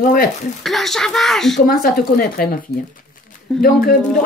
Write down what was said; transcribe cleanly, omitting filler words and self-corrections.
Ouais. Cloche à vache. Il commence à te connaître, hein, ma fille. Donc,